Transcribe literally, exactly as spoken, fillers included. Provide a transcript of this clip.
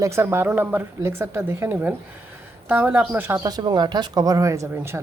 Lecture বারো number লেকচারটা দেখে নেবেন, তাহলে আপনার সাতাশ এবং আঠাশ কভার হয়ে যাবে ইনশাল্লাহ।